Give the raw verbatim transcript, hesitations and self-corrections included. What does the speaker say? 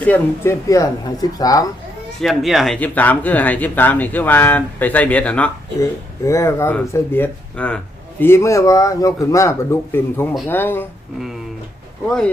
เสี้ยนเสี้ยนเพี้ยนให้สิบสาม เซียนเพียให้สิบสามคือให้สิบสามนี่คือว่าไปใส่เบ็ดอ่ะเนาะ เออเออครับใส่เบียด อ่า ฝีมือว่ายกขึ้นมาปลาดุกเต็มถุงบักไง อืม โอ้ย